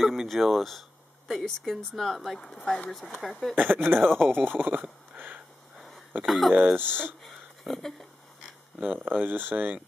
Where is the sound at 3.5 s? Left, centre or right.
Right.